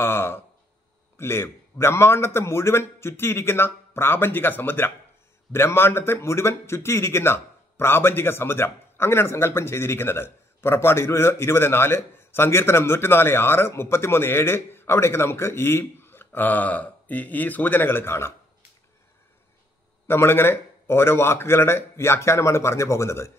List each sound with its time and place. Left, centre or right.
0.0 s speech: left
20.1 s speech: left